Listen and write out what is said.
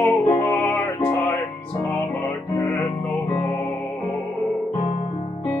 Hard times come again no more.